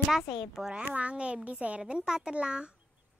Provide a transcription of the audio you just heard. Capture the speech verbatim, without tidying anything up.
தான் செய்ய போகிறேன். வாங்க எப்படி செய்கிறதுன்னு பார்த்துடலாம்.